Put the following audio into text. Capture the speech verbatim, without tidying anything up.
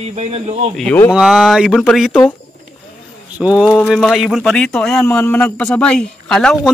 Tibay ng loob. Yo, mga ibon pa rito. So may mga ibon pa rito. Ayan, mga managpasabay. Kala ko.